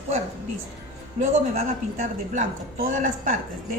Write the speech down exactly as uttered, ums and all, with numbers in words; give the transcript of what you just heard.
Acuerdo, listo. Luego me van a pintar de blanco todas las partes de